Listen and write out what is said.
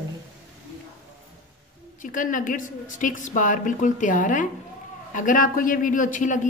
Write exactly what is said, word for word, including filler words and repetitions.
Chicken nuggets sticks बार बिल्कुल तैयार है। अगर आपको ये वीडियो अच्छी लगी।